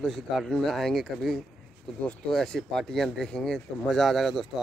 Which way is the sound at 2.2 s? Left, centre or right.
Centre.